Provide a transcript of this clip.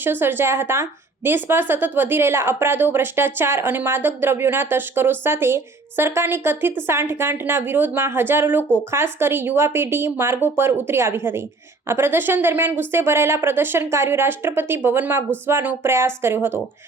સર્જાયા હતા. દેશમાં સતત વધી રહેલા અપરાધો, ભ્રષ્ટાચાર અને માદક દ્રવ્યોના તસ્કરો સાથે સરકારની કથિત સાંઠગાંઠના વિરોધમાં હજારો લોકો, ખાસ કરી યુવા પેઢી, માર્ગો પર ઉતરી આવી હતી. આ પ્રદર્શન દરમિયાન ગુસ્સે ભરાયેલા પ્રદર્શનકારીઓએ રાષ્ટ્રપતિ ભવનમાં ઘૂસવાનો પ્રયાસ કર્યો હતો.